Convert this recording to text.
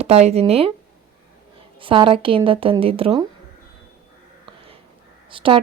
ಇದ್ದೀನಿ. ಸಾರಕ್ಕಿಯಿಂದ ತಂದಿದ್ದರು. ಸ್ಟಾರ್ಟ್.